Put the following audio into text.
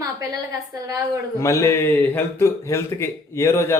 మా పిల్లలకి అసలు రాకూడదు. మళ్ళీ హెల్త్కి ఏ రోజు.